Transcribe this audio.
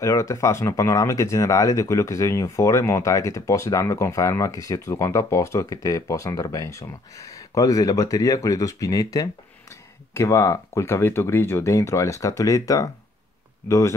Alora te faso na panoramica generale de quelo che xe vegnù fora, in modo tale che te posi darme conferma che sia tuto quanto a posto e che te posa andar ben, insoma. Qua ghe xe la bateria co le do spinete che va col caveto grigio dentro a la scatoleta, dove xe